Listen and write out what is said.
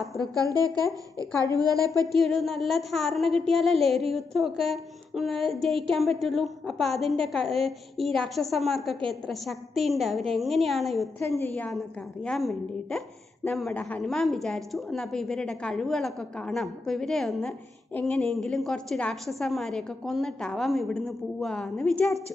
ശത്രുക്കളുടെയൊക്കെ കഴിവുകളെ പറ്റിയൊരു നല്ല ധാരണ കിട്ടിയാലല്ലേ ഒരു യുദ്ധമൊക്കെ ജയിക്കാൻ പറ്റുള്ളൂ. അപ്പോൾ അതിന്റെ ഈ രാക്ഷസന്മാർക്കൊക്കെ എത്ര ശക്തിയുണ്ട്, അവരെങ്ങനെയാണ് യുദ്ധം ചെയ്യുക എന്നൊക്കെ അറിയാൻ വേണ്ടിയിട്ട് നമ്മുടെ ഹനുമാൻ വിചാരിച്ചു, എന്നാൽ അപ്പോൾ ഇവരുടെ കഴിവുകളൊക്കെ കാണാം, അപ്പോൾ ഇവരെ ഒന്ന് എങ്ങനെയെങ്കിലും കുറച്ച് രാക്ഷസന്മാരെയൊക്കെ കൊന്നിട്ടാവാം ഇവിടുന്ന് പോവാന്ന് വിചാരിച്ചു.